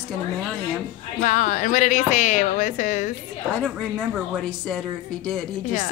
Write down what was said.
Going to marry him. Wow, and what did he say? What was his? I don't remember what he said or if he did. He just